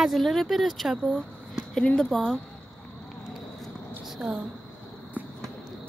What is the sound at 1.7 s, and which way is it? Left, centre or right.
Speech, centre.